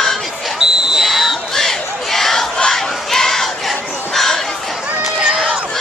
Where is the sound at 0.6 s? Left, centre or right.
Centre.